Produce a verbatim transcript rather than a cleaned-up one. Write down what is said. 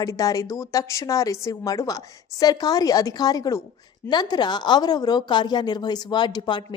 ಮಾಡಿದ್ದಾರೆಂದು ತಕ್ಷಣ ರಿಸೀವ್ ಮಾಡುವ ಸರ್ಕಾರಿ ಅಧಿಕಾರಿಗಳು ನಂತರ ಅವರವರ ಕಾರ್ಯನಿರ್ವಹಿಸುವ ಡಿಪಾರ್ಟ್ಮೆಂಟ್.